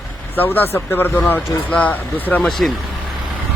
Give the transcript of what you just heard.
14 September 2024ला दुसरा machine.